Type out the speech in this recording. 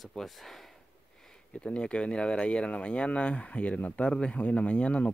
Pues yo tenía que venir a ver ayer en la mañana, ayer en la tarde, hoy en la mañana no.